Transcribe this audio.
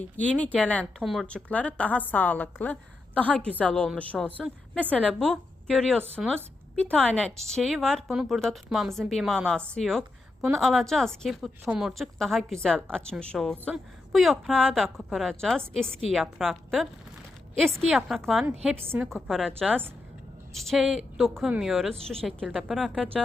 Yeni gelen tomurcukları daha sağlıklı, daha güzel olmuş olsun. Mesela bu görüyorsunuz bir tane çiçeği var. Bunu burada tutmamızın bir manası yok. Bunu alacağız ki bu tomurcuk daha güzel açmış olsun. Bu yaprağı da koparacağız. Eski yapraktı. Eski yaprakların hepsini koparacağız. Çiçeği dokunmuyoruz. Şu şekilde bırakacağız.